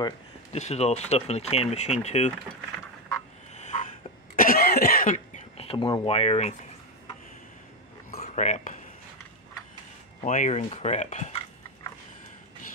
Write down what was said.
This is all stuff in the can machine too. Some more wiring crap. Wiring crap.